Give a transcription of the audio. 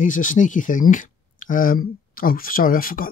He's a sneaky thing. Oh, sorry, I forgot.